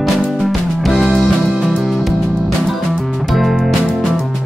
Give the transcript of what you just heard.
(no speech)